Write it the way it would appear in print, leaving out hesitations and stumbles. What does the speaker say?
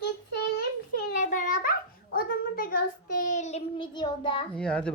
Geçelim seninle beraber. Odamı da gösterelim videoda. İyi hadi.